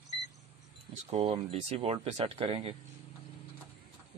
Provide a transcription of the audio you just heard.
इसको हम DC volt पे सेट करेंगे।